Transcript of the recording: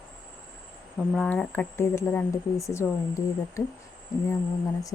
നമ്മൾ ആ കട്ട് ചെയ്തിട്ടുള്ള രണ്ട് പീസ് ജോയിന്റ് ചെയ്തിട്ട് ഇനി നമ്മളിങ്ങനെ.